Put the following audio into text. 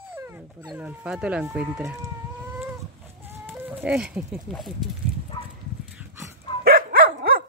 Por el olfato la encuentra.